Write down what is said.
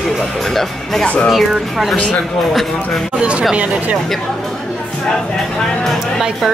You love the window. They got weird in front of me. First time going a long time. Oh, this to Amanda too. Yep. My first.